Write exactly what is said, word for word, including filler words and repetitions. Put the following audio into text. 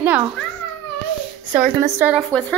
Now. So we're gonna start off with her.